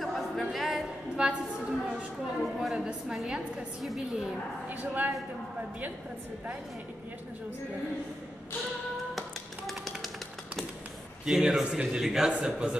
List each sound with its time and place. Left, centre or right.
0.0 s a sound: centre
1.2 s a man's voice: centre
2.4 s a woman's voice: centre
4.6 s speech: right
9.7 s tap: centre
11.2 s a man's voice: centre